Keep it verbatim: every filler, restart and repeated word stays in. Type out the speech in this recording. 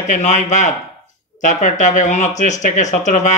থেকে নয় বাদ, তারপরটা হবে উনত্রিশ থেকে সতেরো বাদ।